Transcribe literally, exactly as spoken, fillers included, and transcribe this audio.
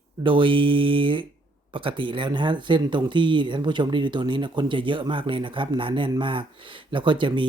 โดย ปกติแล้วนะฮะเส้นตรงที่ท่านผู้ชมได้ดูตรงนี้นะคนจะเยอะมากเลยนะครับหนาแน่นมาก แล้วก็จะมี